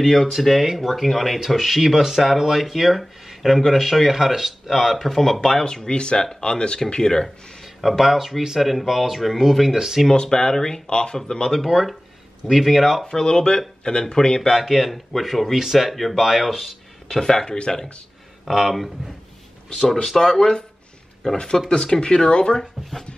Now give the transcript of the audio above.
Video today working on a Toshiba satellite here, and I'm going to show you how to perform a BIOS reset on this computer. A BIOS reset involves removing the CMOS battery off of the motherboard, leaving it out for a little bit, and then putting it back in, which will reset your BIOS to factory settings. So to start with, I'm going to flip this computer over.